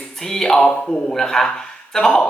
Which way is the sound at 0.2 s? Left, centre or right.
Centre.